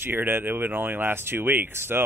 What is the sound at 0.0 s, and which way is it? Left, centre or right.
Speech, right.